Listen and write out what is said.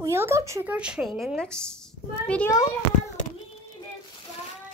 We'll go trick-or-treating next video.